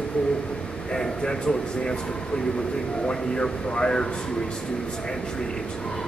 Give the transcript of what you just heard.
And dental exams completed within 1 year prior to a student's entry into the